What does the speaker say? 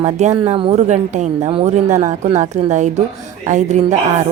ಮಧ್ಯಾಹ್ನ 3 ಗಂಟೆಯಿಂದ 3ರಿಂದ 4, 4ರಿಂದ 5, 5ರಿಂದ 6.